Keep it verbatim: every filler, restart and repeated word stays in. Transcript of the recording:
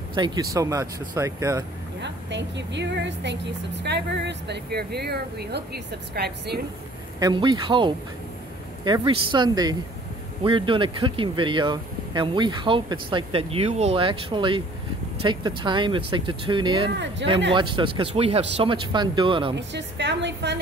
Thank you so much. It's like, uh, Yeah, thank you viewers, thank you subscribers. But if you're a viewer, we hope you subscribe soon. And we hope every Sunday we're doing a cooking video, and we hope it's like that you will actually take the time, it's like to tune in Yeah, join us. and watch those, because we have so much fun doing them. It's just family fun.